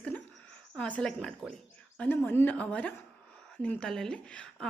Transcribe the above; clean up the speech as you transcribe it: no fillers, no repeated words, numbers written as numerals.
Select ಮಾಡ್ಕೊಳ್ಳಿ. ಅದನ್ನು 1 ಅವರ ನಿಮ್ಮ ತಲೆಯಲ್ಲಿ.